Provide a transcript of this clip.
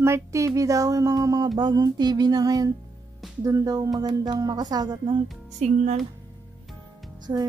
Smart TV daw, yung mga bagong TV na ngayon. Doon daw magandang makasagap ng signal. So,